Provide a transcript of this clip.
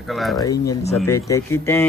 Oi, minha Elizabeth, aqui tem.